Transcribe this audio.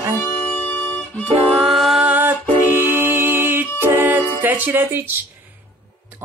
2, 3, 4, treći redić.